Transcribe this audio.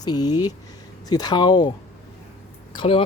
สีเทา เขาเรียกว่า